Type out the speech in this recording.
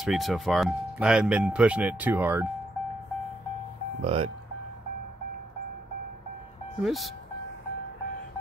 Speed so far. I hadn't been pushing it too hard, but it was.